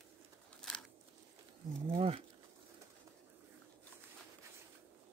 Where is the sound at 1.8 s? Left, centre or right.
Right.